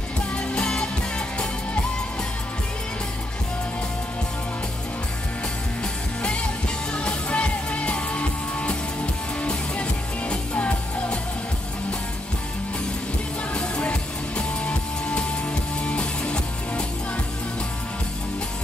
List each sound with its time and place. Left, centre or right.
0.6 s music: centre
6.9 s music: left
13.6 s music: left